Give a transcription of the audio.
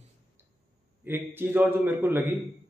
एक चीज़ और जो मेरे को लगी।